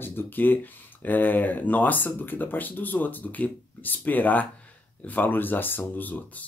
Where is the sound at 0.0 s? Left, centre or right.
Left.